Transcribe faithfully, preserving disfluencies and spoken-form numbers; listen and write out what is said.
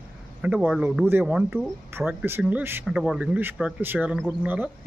అంటే వాళ్ళు do they want to practice English అంటే వాళ్ళు ఇంగ్లీష్ ప్రాక్టీస్ చేయాలనుకుంటున్నారా?